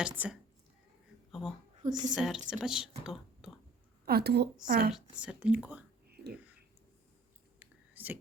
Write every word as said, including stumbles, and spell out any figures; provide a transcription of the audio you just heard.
Серце. Аво, Що це? Серце, бач, то, то. А, то, а. Сер, серденько. Всякі.